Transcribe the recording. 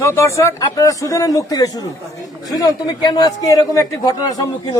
তো দর্শক, আপনারা সুজনের মুখ থেকে শুনুন। সুজন, তুমি কেন আজকে এরকম একটি ঘটনার সম্মুখীন?